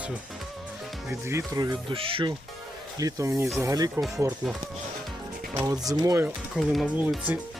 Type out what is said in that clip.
Від вітру, від дощу. Літом в ній взагалі комфортно. А от зимою, коли на вулиці